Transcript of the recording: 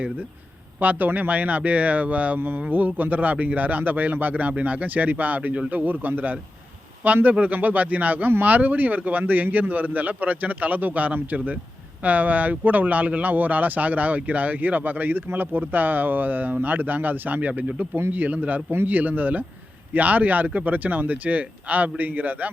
பார்த்த உடனே மயனை அப்படியே ஊருக்கு வந்துடுறா அப்படிங்கிறாரு. அந்த பையனை பார்க்குறேன் அப்படின்னாக்கா சரிப்பா அப்படின்னு சொல்லிட்டு ஊருக்கு வந்துடுறாரு. வந்து இருக்கும்போது பார்த்தீங்கன்னாக்கா மறுபடியும் இவருக்கு வந்து எங்கேருந்து வருந்தால பிரச்சனை தலை தூக்க ஆரம்பிச்சிருது. கூட உள்ள ஆளுகள்லாம் ஒவ்வொரு ஆளாக சாகுறாக வைக்கிறாங்க. ஹீரோ பார்க்குற இதுக்கு மேலே பொறுத்தா நாடு தாங்காது சாமி அப்படின்னு சொல்லிட்டு பொங்கி எழுந்துறாரு. பொங்கி எழுந்ததில் யார் யாருக்கு பிரச்சனை வந்துச்சு அப்படிங்கிறத.